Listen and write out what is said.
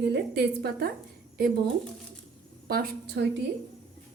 গেলে তেজপাতা এবং 5-6টি।